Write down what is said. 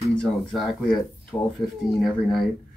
Feeds them exactly at 12:15 every night.